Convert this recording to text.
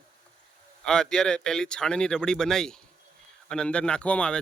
આ અત્યારે પહેલી છાણની રબડી બનાવી અને અંદર નાખવામાં આવે.